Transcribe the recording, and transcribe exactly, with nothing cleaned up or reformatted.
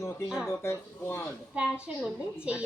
നോക്കി കണ്ടുമൊക്കെ പോകാമല്ലോ. പാഷൻ കൊണ്ട്.